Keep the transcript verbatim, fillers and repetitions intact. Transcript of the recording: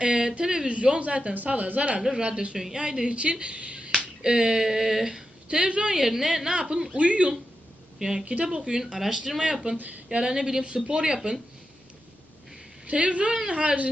E, televizyon zaten sağlığa zararlı, radyasyon yaydığı için e, televizyon yerine ne yapın? Uyuyun. Yani kitap okuyun, araştırma yapın ya da ne bileyim spor yapın. Televizyon haricinde.